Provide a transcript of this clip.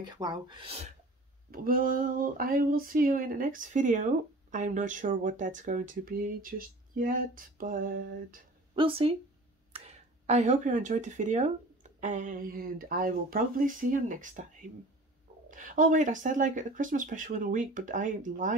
Wow. Well, I will see you in the next video. I'm not sure what that's going to be just yet, but we'll see. I hope you enjoyed the video, and I will probably see you next time. Oh wait, I said like a Christmas special in a week, but I lied.